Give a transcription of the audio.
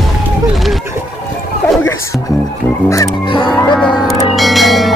Halo guys.